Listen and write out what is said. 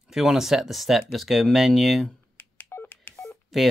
If you want to set the step, just go menu,